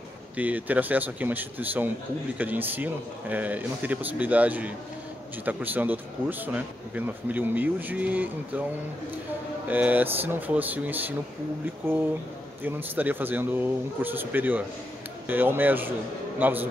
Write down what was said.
Ter acesso aqui a uma instituição pública de ensino, eu não teria possibilidade de estar cursando outro curso, né? Eu venho de uma família humilde, então se não fosse o ensino público, eu não estaria fazendo um curso superior. Eu almejo novas